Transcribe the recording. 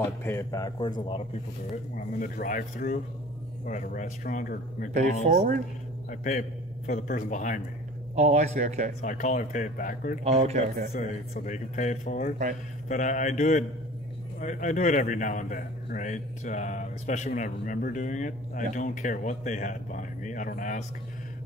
It pay it backwards. A lot of people do it when I'm in the drive-through or at a restaurant or McDonald's. Pay it forward? I pay for the person behind me. Oh, I see. Okay. So I call it pay it backward. Oh, okay. So they can pay it forward. Right. But I do it. I do it every now and then, right? Especially when I remember doing it. I don't care what they had behind me. I don't ask.